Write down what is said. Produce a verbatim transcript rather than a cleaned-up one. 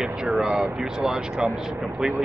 Your uh, fuselage comes completely.